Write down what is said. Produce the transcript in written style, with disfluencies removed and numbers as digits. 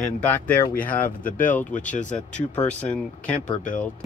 And back there we have the build, which is a two-person camper build.